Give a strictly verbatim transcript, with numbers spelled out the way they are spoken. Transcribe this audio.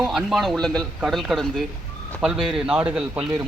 அன்பான உள்ளங்கள் கடல் கடந்து பல்வேறு நாடுகள், பல்வேறு.